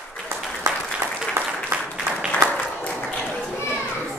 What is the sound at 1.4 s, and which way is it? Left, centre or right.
Applause, right.